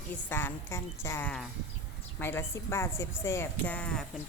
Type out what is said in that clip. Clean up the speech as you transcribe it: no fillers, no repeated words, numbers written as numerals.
อีสานกันจ้า ไม้ละ 10 บาทแซ่บๆ จ้าเ